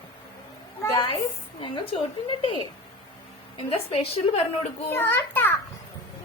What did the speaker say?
Guys, ഞങ്ങൾ ചോറ് തിന്നട്ടെ. എന്താ സ്പെഷ്യൽ പറഞ്ഞു കൊടുക്കൂ.